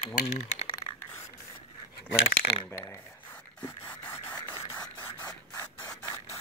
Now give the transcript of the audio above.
One last thing, badass.